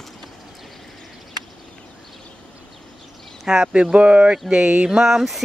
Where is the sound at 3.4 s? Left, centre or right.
Centre.